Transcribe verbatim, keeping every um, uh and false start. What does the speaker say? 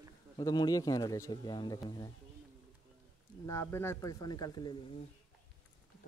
वो तो मुड़िए के रहले छै हम देखने। ना अबे ना पैसा निकाल के ले लेनी।